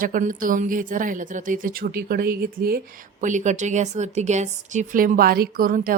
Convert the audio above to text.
माझ्याकडनं तळून घ्यायचं राहिलं. तर आता इथे छोटी कढई घेतली आहे. पलीकडच्या गॅसवरती गॅसची फ्लेम बारीक करून त्या.